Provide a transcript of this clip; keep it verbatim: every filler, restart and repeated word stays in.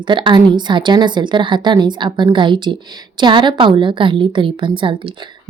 तर आणि साचा नसेल तर हातानेच आपण गाईचे चार पावलं काढली तरी पण चालतील.